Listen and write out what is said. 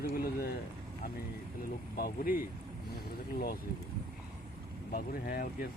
বললো যে আমি তাহলে লোক বাউ করি, মনে করো যে লস হইব, বাউ করি। হ্যাঁ, আর কি।